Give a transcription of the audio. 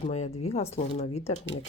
Моя Ядвіга, словно вітер.